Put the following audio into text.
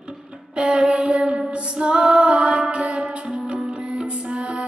Buried in the snow, I kept warm inside.